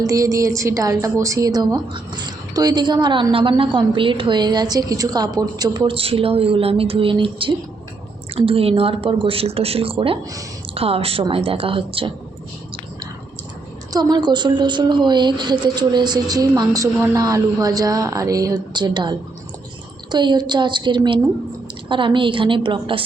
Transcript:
দিয়ে দিয়েছি, ডালটা বসিয়ে দেবো। তো এইদিকে আমার রান্নাবান্না কমপ্লিট হয়ে গেছে। কিছু কাপড় চোপড় ছিল, ওইগুলো আমি ধুয়ে নিচ্ছি। ধুয়ে নেওয়ার পর গোসল টোসল করে খাওয়ার সময় দেখা হচ্ছে। তো আমার গোসল টোসল হয়ে খেতে চলে এসেছি। মাংস ভোনা, আলু ভাজা আর এই হচ্ছে ডাল। তো এই হচ্ছে আজকের মেনু। আর আমি এইখানে ব্লগটা।